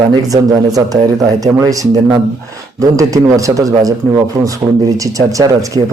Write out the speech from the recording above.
अनेक जण जाण्याच्या तयारीत आहे. त्यामुळे शिंदेंना 2 ते 3 वर्षातच भाजपने वापरून सोडून दिल्याची चर्चा राजकीय.